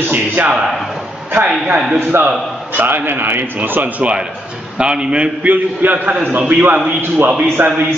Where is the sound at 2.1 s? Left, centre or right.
Right.